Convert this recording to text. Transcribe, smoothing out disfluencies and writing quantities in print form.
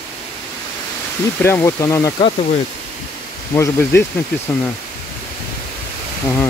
И прям вот она накатывает. Может быть, здесь написано. Ага.